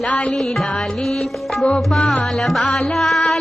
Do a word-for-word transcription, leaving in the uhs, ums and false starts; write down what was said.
లాలి లాలి గోపాల బాల.